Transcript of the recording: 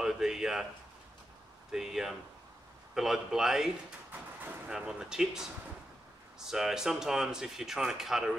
Below the blade on the tips. So sometimes if you're trying to cut a